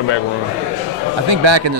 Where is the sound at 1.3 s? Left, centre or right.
Right.